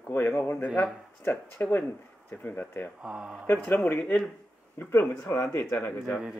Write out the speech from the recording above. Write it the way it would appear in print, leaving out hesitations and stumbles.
그거 영화 보는 데가 진짜 최고의 제품인 것 같아요. 그리고 지난번 우리 L600 먼저 사고 나한테 했잖아요, 그죠? 네네네.